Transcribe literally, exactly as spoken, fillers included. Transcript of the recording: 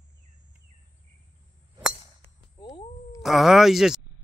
아, 이제.